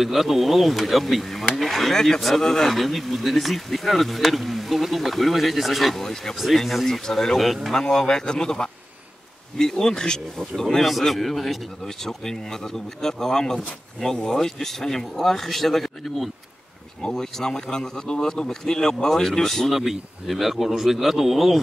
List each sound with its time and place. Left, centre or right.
0.0 s speech: centre
7.3 s speech: centre
7.7 s speech: centre
10.6 s speech: centre
17.0 s speech: centre
19.7 s speech: centre